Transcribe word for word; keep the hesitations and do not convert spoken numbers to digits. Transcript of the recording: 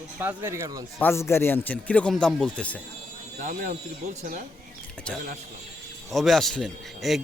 পাঁচ গাড়ি কাটল আনছি। পাঁচ গাড়ি আনছেন, কিরকম দাম বলতেছে? দামে আন্তরিক বলছে না। আচ্ছা। আসলাম। হবে আসলেন। এক।